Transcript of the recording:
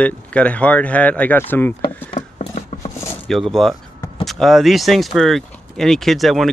Got a hard hat. I got some yoga block. These things for any kids that want to